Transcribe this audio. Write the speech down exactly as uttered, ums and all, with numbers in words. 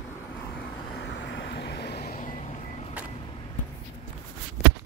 (no speech)